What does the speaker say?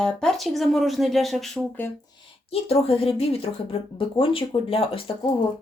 Перчик заморожений для шакшуки. І трохи грибів, і трохи бекончику для ось такого.